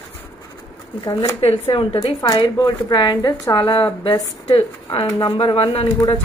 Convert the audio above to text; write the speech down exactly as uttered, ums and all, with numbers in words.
మీకు అందరికి తెలిసే ఉంటుంది, fire bolt brand చాలా best, number one అని కూడా.